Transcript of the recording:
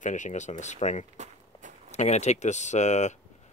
Finishing this in the spring. I'm going to take this.